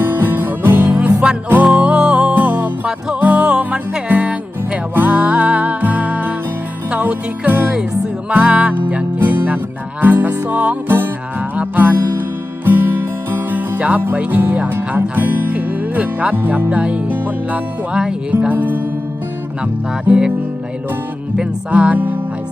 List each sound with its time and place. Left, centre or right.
0.0 s music: right
1.6 s music: centre
2.3 s music: right
8.3 s music: right
9.1 s music: right
14.7 s speech: right
15.1 s speech: right
16.6 s music: right
19.6 s music: right
21.7 s music: right